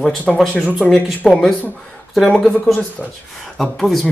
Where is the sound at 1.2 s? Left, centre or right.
Centre.